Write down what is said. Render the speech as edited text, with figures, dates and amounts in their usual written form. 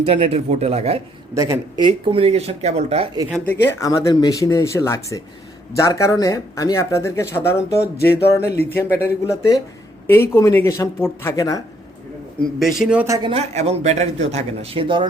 ইন্টারনেটের পোর্টে লাগায়। দেখেন এই কমিউনিকেশন কেবলটা এখান থেকে আমাদের মেশিনে এসে লাগছে, যার কারণে আমি আপনাদেরকে সাধারণত যে ধরনের লিথিয়াম ব্যাটারিগুলোতে এই কমিউনিকেশন পোর্ট থাকে না, মেশিনেও থাকে না এবং ব্যাটারিতেও থাকে না, সেই ধরনের।